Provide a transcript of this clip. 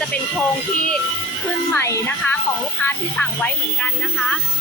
จะเป็นโครงที่ขึ้นใหม่นะคะ ของลูกค้าที่สั่งไว้เหมือนกันนะคะ